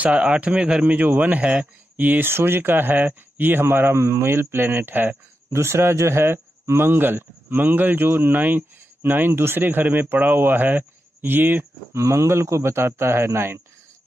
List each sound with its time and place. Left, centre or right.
0.0 s speech: centre
12.0 s speech: right